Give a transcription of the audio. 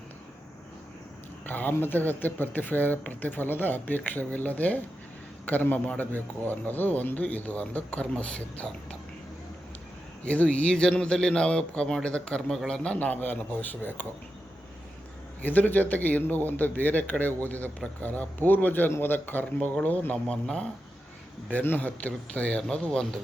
ಕಾಮದ ಪ್ರತಿಫಲದ ಅಪೇಕ್ಷೆವಿಲ್ಲದೆ ಕರ್ಮ ಮಾಡಬೇಕು ಅನ್ನೋದು ಒಂದು, ಇದು ಒಂದು ಕರ್ಮ ಸಿದ್ಧಾಂತ. ಇದು ಈ ಜನ್ಮದಲ್ಲಿ ನಾವು ಮಾಡಿದ ಕರ್ಮಗಳನ್ನು ನಾವೇ ಅನುಭವಿಸಬೇಕು. ಇದ್ರ ಜೊತೆಗೆ ಇನ್ನೂ ಒಂದು ಬೇರೆ ಕಡೆ ಓದಿದ ಪ್ರಕಾರ ಪೂರ್ವಜನ್ಮದ ಕರ್ಮಗಳು ನಮ್ಮನ್ನು ಬೆನ್ನು ಹತ್ತಿರುತ್ತೆ ಅನ್ನೋದು ಒಂದು.